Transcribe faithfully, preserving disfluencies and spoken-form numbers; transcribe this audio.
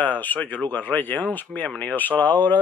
Soy yo, Lucas Reyes, bienvenidos a la hora.